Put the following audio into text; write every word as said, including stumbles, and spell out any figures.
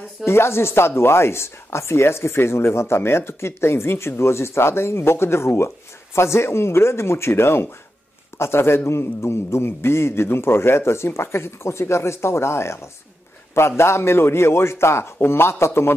E as estaduais, a Fiesc fez um levantamento que tem vinte e duas estradas em boca de rua. Fazer um grande mutirão através de um, de um, de um B I D, de um projeto assim, para que a gente consiga restaurar elas. Para dar a melhoria. Hoje tá, o mato está tomando